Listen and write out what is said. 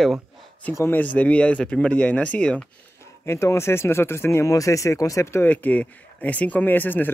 5 meses de vida desde el primer día de nacido. Entonces nosotros teníamos ese concepto de que en 5 meses nuestra